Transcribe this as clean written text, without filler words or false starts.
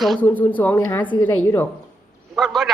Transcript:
2002 นี่หาซื้อได้อยู่ดอก บ่